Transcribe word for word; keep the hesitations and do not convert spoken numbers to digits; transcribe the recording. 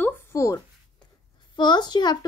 Four. First you have to